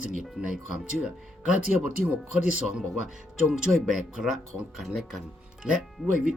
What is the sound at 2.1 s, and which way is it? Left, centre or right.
Speech, centre.